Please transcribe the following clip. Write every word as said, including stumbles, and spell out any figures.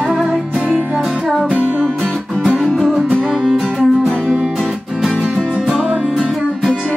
Jika kau rindu, akan ku nyanyikan lagu simfoni yang kecil.